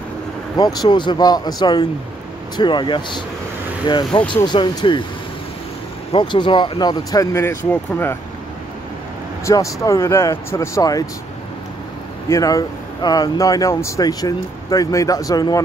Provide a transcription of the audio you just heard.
Vauxhall's about a zone 2, I guess. Yeah, Vauxhall zone 2. Vauxhall's about another 10 minutes walk from here. Just over there to the side, you know, Nine Elms station. They've made that zone 1.